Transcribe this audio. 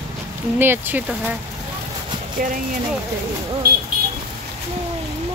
इतनी अच्छी तो है। कह रही है नहीं चाहिए।